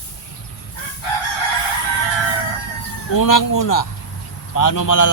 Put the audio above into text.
Unang-una, paano malalaman